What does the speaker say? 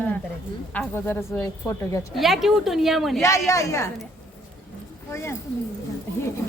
अगोदरच एक फोटो घ्या. या की उठून या म्हणे. या या या.